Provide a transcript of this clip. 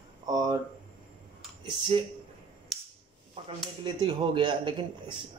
और इससे पकड़ने के लिए तो हो गया, लेकिन इस।